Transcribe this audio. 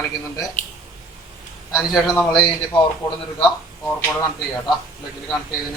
കാണിക്കുന്നുണ്ട്. അതിനുശേഷം നമ്മൾ ഇതിന്റെ പവർ കോഡ് എടുക്കുക. Power code connect ചെയ്യാം കേട്ടോ. പ്ലഗിൽ കണക്ട് ചെയ്തതിന്.